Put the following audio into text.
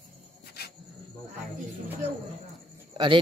અરે.